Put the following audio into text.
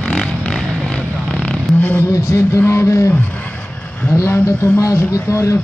Numero 209 Garlanda Tommaso, vittoria.